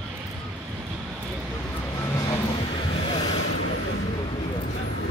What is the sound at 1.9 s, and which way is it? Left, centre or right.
Vehicle, centre.